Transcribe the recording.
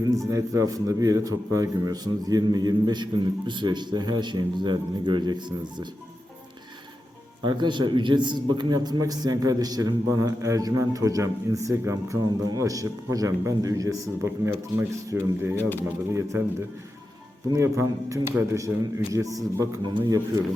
Evinizin etrafında bir yere toprağa gömüyorsunuz. 20-25 günlük bir süreçte her şeyin düzeldiğini göreceksinizdir. Arkadaşlar, ücretsiz bakım yaptırmak isteyen kardeşlerim bana Ercüment Hocam Instagram kanalından ulaşıp "Hocam, ben de ücretsiz bakım yaptırmak istiyorum." diye yazmaları yeterlidir. Bunu yapan tüm kardeşlerimin ücretsiz bakımını yapıyorum.